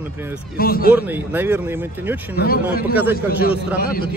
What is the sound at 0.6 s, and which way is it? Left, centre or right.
Speech, left.